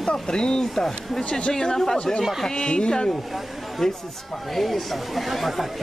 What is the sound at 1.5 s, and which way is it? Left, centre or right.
Speech, centre.